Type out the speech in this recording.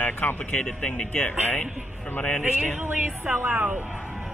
Complicated thing to get, right? From what I understand. They usually sell out.